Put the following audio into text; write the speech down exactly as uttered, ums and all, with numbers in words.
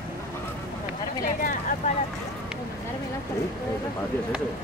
Mandármelas. A Palacio. O mandármelas para Sí, el Palacio es ese.